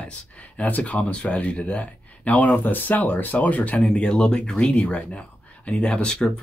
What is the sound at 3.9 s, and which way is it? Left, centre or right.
Speech, centre.